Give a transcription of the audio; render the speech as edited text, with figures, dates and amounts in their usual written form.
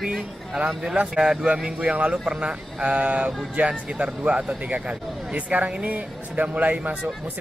Alhamdulillah 2 minggu yang lalu pernah hujan sekitar 2 atau 3 kali. Jadi sekarang ini sudah mulai masuk musim.